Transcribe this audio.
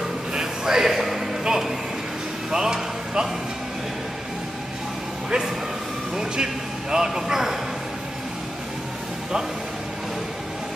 Yes. Kom. Balon, stop. Oké. Gewoon cheap. Ja, kom. Stop.